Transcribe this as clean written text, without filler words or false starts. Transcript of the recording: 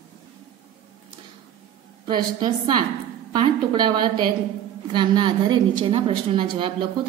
પ્રશ્ન 7, 5 ટુકડાવાળા ટેલિગ્રામના આધારે નીચેના પ્રશ્નોના જવાબ લખો.